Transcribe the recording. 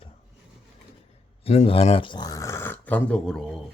이런 거 하나 싹 단독으로.